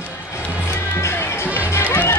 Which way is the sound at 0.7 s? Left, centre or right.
Left.